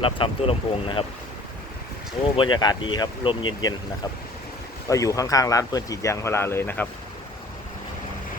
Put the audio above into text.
รับทำตู้ลำโพงนะครับ โอ้บรรยากาศดีครับ ลมเย็นๆนะครับ ก็อยู่ข้างๆร้านเพื่อนจีดยางพาราเลยนะครับ